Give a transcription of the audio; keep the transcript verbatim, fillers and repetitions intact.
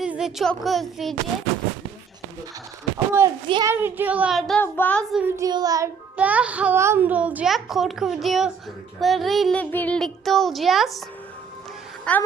Sizi çok özleyeceğiz. Ama diğer videolarda, bazı videolarda halam da olacak. Korku videolarıyla birlikte olacağız. Ama